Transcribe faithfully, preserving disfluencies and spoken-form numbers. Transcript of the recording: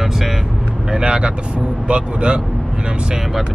What I'm saying? Right now I got the food buckled up. You know what I'm saying? About to